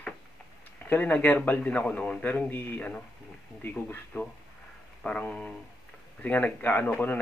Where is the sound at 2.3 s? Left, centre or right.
Left.